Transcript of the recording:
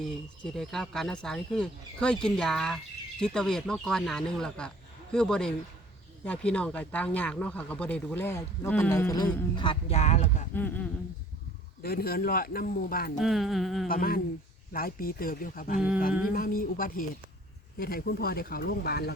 สิได้กราบการรักษานี่คือ เคยกินยาจิตเวชมาก่อนหนาหนึงแล้วก็คือบ่ได้ ญาติพี่น้องก็ต่างยากเนาะค่ะก็บ่ได้ดูแลเราปานใดก็เลยขาดยาแล้วก็ อืมอืมอืม เดินเหินเลาะน้ำหมู่บ้าน อืมอืมอืม ประมาณหลายปีเติบอยู่ค่ะบ้านก็มีมามีอุบัติเหตุ เหตุให้คุณพ่อได้เข้าโรงพยาบาลแล้ว